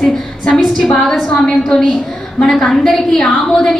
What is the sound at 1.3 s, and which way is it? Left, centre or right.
Speech, left.